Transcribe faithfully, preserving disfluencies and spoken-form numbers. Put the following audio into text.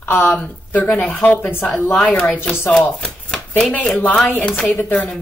Um, they're gonna help and so, a liar I just saw. They may lie and say that they're an